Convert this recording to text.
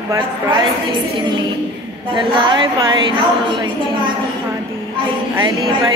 But Christ lives in me. The life I now live in the body, I live by